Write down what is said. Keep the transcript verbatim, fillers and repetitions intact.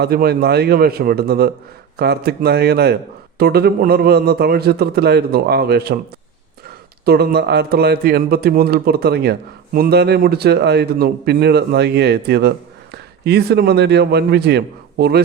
ആദ്യമായി നായിക വേഷമിടുന്നത്. കാർത്തിക് നായകനായ തുടരും ഉണർവ് എന്ന തമിഴ് ചിത്രത്തിലായിരുന്നു ആ വേഷം. തുടർന്ന് ആയിരത്തി തൊള്ളായിരത്തി എൺപത്തി മൂന്നിൽ പുറത്തിറങ്ങിയ മുന്താനെ മുടിച്ച് ആയിരുന്നു പിന്നീട് നായികയായി എത്തിയത്. ഈ സിനിമ നേടിയ വൻ വിജയം ഉർവശി.